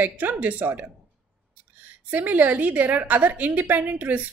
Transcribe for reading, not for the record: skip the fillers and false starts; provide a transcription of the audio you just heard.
Spectrum disorder. Similarly, there are other independent risk